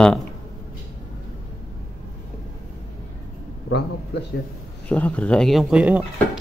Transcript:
Kurang blas ya. Suara gerak iki Om koyo.